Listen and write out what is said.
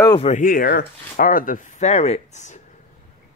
Over here are the ferrets.